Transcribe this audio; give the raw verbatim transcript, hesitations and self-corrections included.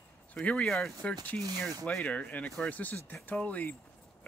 So here we are thirteen years later, and of course this is totally